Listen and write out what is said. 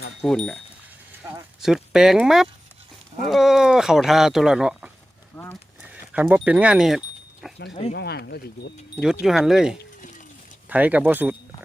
พุ่นน่ะ สุดแปลงมับ โอ้เข้าท่าตัวละเนาะ คันบ่เป็นงานนี่ มันสิมาห่างก็สิหยุด หยุดอยู่หันเลย ไถกับบ่สุด